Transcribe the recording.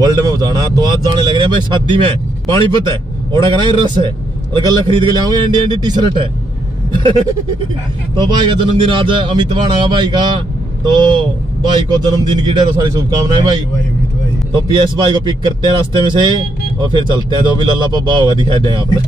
World में जाना। तो आज जाने लग रहे हैं भाई शादी में, पानीपत है और कराएं रस है और गल्ला खरीद के ले आऊंगे, इंडियन टी शर्ट है। तो भाई का जन्मदिन आज है, अमित बाणा का भाई का, तो भाई को जन्मदिन की ढेरों सारी शुभकामनाएं भाई। तो पीएस भाई को पिक करते हैं रास्ते में से और फिर चलते हैं, जो भी लल्ला पब्बा होगा दिखाई दें आपने।